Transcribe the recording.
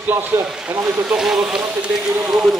Klasse. En dan is het toch wel een verrassing, denk ik, dat Robin.